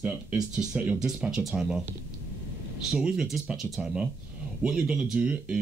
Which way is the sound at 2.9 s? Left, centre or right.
Centre.